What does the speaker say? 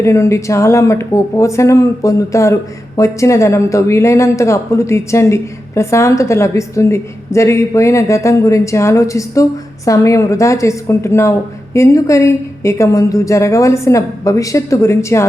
నుండి చాలా మటుకు ఉపశమనం పొందుతారు. వచ్చిన ధనంతో వీలైనంతగా అప్పులు తీర్చండి. ప్రశాంతత లభిస్తుంది. జరిగిపోయిన గతం గురించి ఆలోచిస్తూ సమయం వృధా చేసుకుంటున్నావు. ఎందుకని? ఇక ముందు జరగవలసిన భవిష్యత్తు గురించి.